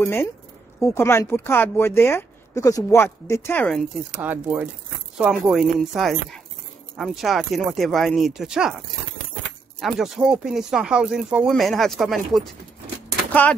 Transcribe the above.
Women who come and put cardboard there, because what deterrent is cardboard? So I'm going inside. I'm charting whatever I need to chart. I'm just hoping it's not housing for women has come and put cardboard.